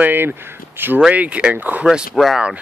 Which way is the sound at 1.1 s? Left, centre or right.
Right.